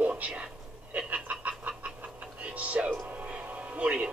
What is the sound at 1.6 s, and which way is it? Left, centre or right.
Chicken, right.